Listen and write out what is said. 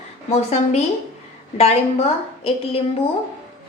मोसंबी, डाळिंब, एक लिंबू.